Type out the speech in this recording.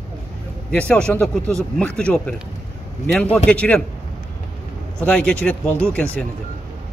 Десе, ошондо Кутузов мыкты жооп берет: «Мен го кечирем, Кудай кечирет болду экен сени», — деп.